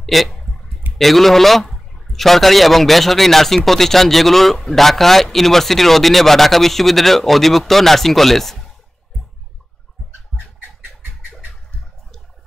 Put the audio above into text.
এগুলো হলো সরকারি এবং বেসরকারি নার্সিং প্রতিষ্ঠান যেগুলো ঢাকা ইউনিভার্সিটির অধীনে বা ঢাকা বিশ্ববিদ্যালয়ের অধিভুক্ত নার্সিং কলেজ।